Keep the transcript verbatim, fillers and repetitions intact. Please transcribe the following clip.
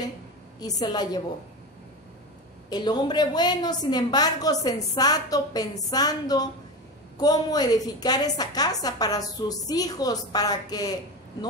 Y se la llevó. El hombre bueno, sin embargo, sensato, pensando cómo edificar esa casa para sus hijos, para que no